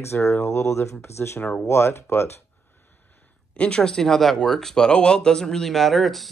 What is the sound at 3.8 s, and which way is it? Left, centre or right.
Speech, centre.